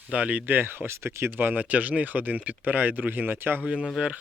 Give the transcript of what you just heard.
Далі йде ось такі два натяжних, один підпирає, другий натягує наверх.